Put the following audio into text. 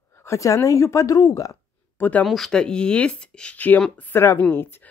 Хотя она ее подруга, потому что есть с чем сравнить.